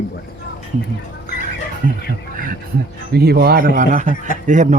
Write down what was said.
มีบ่นะว่านะ เฮ็ด